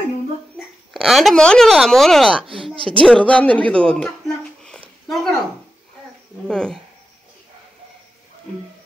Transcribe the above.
ആന്റെ മോനുള്ളതാ, മോനുള്ളതാ. പക്ഷെ ചെറുതാന്ന് എനിക്ക് തോന്നുന്നു. നോക്കണോ?